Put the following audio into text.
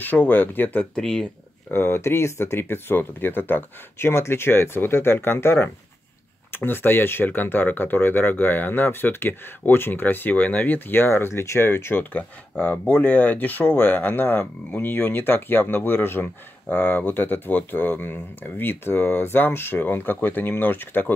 Дешевая где-то 3 300, 3500, где-то так. Чем отличается? Вот эта алькантара, настоящая алькантара, которая дорогая, она все-таки очень красивая на вид, я различаю четко. Более дешевая, она, у нее не так явно выражен вот этот вот вид замши, он какой-то немножечко такой.